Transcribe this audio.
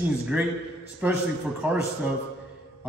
It's great, especially for car stuff.